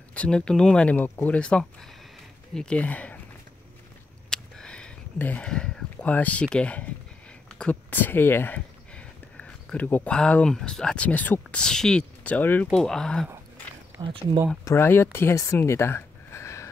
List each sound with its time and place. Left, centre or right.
0.1 s speech: centre
0.9 s speech: left
4.3 s a sound: centre
5.5 s speech: centre
7.4 s a sound: centre
7.9 s speech: left
8.5 s a sound: centre
10.1 s speech: centre
11.5 s speech: centre
12.7 s speech: centre
14.0 s speech: right
14.6 s speech: left
15.3 s a sound: left